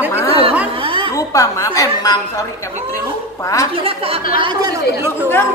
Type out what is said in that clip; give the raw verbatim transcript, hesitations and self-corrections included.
Mam. Lupa, Mam. Eh, Mam, sorry Kak Fitri lupa. Kira ke aku aja loh begitu. Enggak.